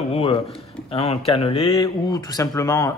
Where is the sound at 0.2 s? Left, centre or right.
Centre.